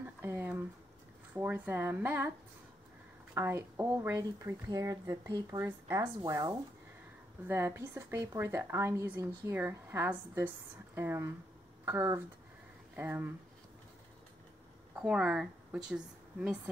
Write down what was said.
For the mat, I already prepared the papers as well. The piece of paper that I'm using here has this curved corner which is missing.